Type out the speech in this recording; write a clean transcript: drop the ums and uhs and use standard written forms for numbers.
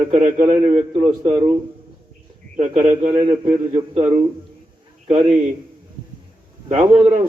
రకరకాలైన వ్యక్తులు వస్తారు, రకరకాలైన పేర్లు చెప్తారు. కానీ దామోదరం.